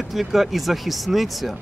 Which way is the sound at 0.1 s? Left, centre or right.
Centre.